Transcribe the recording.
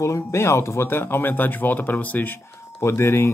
Volume bem alto, vou até aumentar de volta para vocês poderem